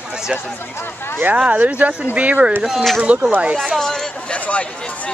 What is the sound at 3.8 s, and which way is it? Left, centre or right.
Speech, centre.